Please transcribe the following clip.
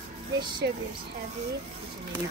This sugar's heavy.